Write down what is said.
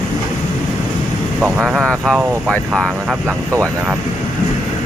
255 เข้าปลายทางนะครับ หลังสวนนะครับ